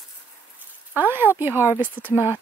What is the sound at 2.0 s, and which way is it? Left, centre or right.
Speech, centre.